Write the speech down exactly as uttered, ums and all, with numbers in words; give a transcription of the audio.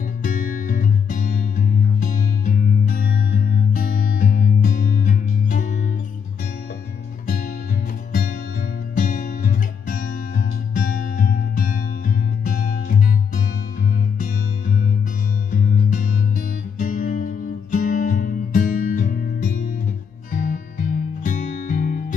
(no speech)